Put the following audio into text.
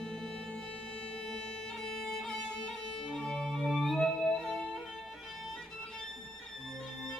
(no speech)